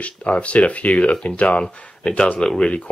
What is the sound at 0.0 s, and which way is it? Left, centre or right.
Speech, left.